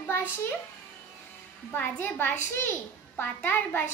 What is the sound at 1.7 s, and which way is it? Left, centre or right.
A child's voice, left.